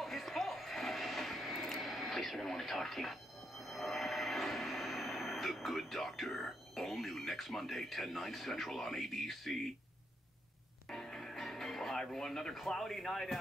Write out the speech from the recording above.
His boat! Police are going to want to talk to you. The Good Doctor. All new next Monday, 10, 9 central on ABC. Well, hi, everyone. Another cloudy night out.